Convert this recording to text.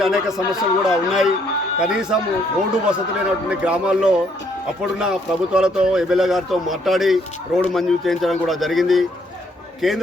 అనేక సమస్యలు కూడా ఉన్నాయి. కనీసం రోడ్డు వసతి లేనటువంటి గ్రామాల్లో అప్పుడున్న ప్రభుత్వాలతో ఎమ్మెల్యే గారితో మాట్లాడి రోడ్డు మంజూరు చేయించడం కూడా జరిగింది. కేంద్ర.